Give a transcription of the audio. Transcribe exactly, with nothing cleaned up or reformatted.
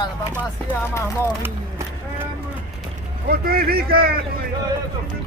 Pra passear mais novinho. Eu tô invicado aí.